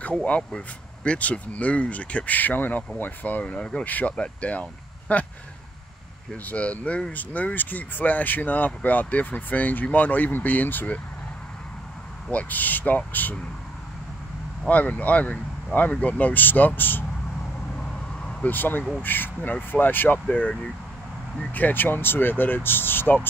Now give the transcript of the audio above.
Caught up with bits of news that kept showing up on my phone. I've got to shut that down. Because news keep flashing up about different things. You might not even be into it, like stocks, and I haven't got no stocks, but something will flash up there, and you catch on to it that it's stocks.